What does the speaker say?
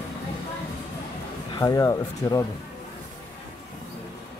حياة افتراضي.